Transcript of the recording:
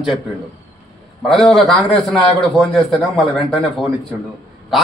చెప్పిండు. మరి అదే ఒక కాంగ్రెస్ నాయకుడు ఫోన్ చేస్తేనే మళ్ళీ వెంటనే ఫోన్ ఇచ్చిండు.